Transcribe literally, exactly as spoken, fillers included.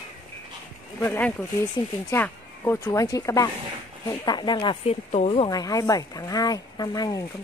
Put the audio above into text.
Vườn Lan của Thúy xin kính chào cô chú anh chị các bạn. Hiện tại đang là phiên tối của ngày hai mươi bảy tháng hai năm hai nghìn.